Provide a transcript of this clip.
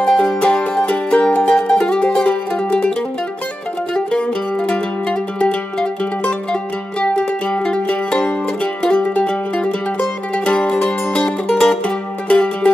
(no speech)